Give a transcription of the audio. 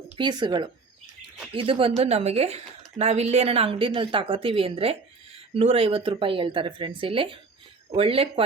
ಪೀಸುಗಳು. ಇದು ಬಂದು ನಮಗೆ ನಾವಿಲ್ಲೇನ ಅಂಗಡಿನಲ್ಲಿ ತಗೋತೀವಿ ಅಂದರೆ 150 ರೂಪಾಯಿ ಹೇಳ್ತಾರೆ ಫ್ರೆಂಡ್ಸ್. ಇಲ್ಲಿ ಒಳ್ಳೆ.